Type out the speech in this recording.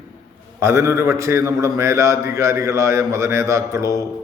അതിനൊരു പക്ഷേ നമ്മുടെ മേലാധികാരികളായ മതനേതാക്കളോ